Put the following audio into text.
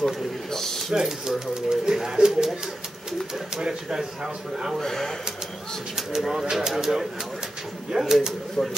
Fucking super hungover. Assholes. Wait at your guys' house for an hour and a half. Such a Yeah. Fucking.